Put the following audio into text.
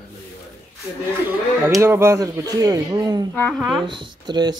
Aquí solo pasas el cuchillo y boom. Ajá. 2, 3.